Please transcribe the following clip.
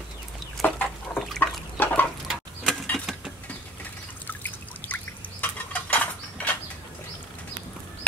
(no speech)